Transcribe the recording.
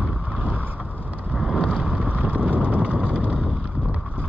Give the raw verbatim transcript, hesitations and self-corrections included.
(no speech)